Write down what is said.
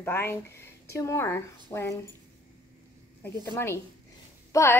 Buying two more when I get the money. But